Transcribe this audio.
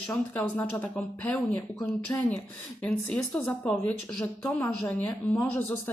Dziesiątka oznacza taką pełnię, ukończenie, więc jest to zapowiedź, że to marzenie może zostać